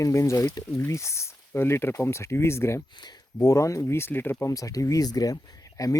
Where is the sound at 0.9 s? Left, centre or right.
Left.